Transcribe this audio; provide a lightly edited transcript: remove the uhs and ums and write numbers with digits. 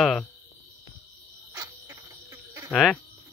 हैं?